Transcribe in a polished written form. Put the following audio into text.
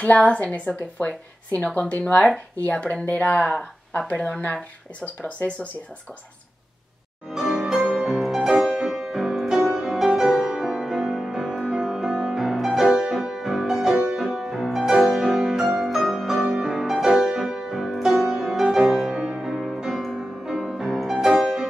Ancladas en eso que fue, sino continuar y aprender a perdonar esos procesos y esas cosas.